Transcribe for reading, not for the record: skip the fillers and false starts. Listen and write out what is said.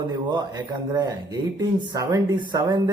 ನೀವು, ಯಾಕಂದ್ರೆ 1877.